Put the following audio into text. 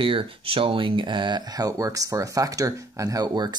Here showing how it works for a factor and how it works.